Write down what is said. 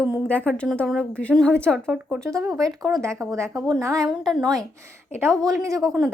মুখ দেখার জন্য তোমরা ভীষণভাবে ছটফট করছো, তবে ওয়েট করো, দেখাবো, দেখাবো না এমনটা নয়, এটাও বলিনি যে কখনো।